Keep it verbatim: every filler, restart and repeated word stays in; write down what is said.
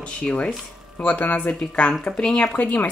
Получилось. Вот она, запеканка. При необходимости.